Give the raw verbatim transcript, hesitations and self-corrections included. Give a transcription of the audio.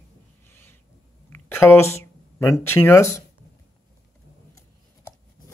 Carlos Martinez.